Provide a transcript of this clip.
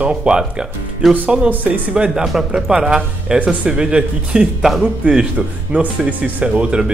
Aquática. Eu só não sei se vai dar para preparar essa cerveja aqui que está no texto. Não sei se isso é outra.